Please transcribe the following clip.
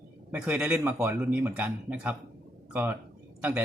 ไม่เคยได้เล่นมาก่อนรุ่นนี้เหมือนกันนะครับ ก็ตั้งแต่